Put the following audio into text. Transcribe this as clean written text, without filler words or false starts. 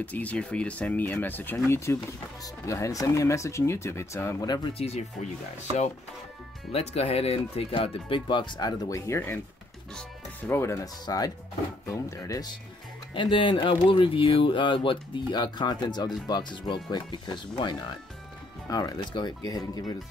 It's easier for you to send me a message on YouTube, go ahead and send me a message on YouTube. It's whatever it's easier for you guys. So let's go ahead and take out the big box out of the way here and just throw it on the side. Boom, there it is. And then we'll review what the contents of this box is real quick, because why not? All right, let's go ahead and get rid of